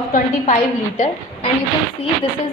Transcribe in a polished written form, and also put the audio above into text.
25 liter, and you can see this is